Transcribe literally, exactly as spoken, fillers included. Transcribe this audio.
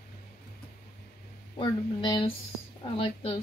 Where the bananas? I like those.